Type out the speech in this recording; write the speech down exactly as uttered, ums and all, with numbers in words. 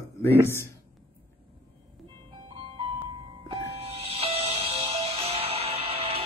There is.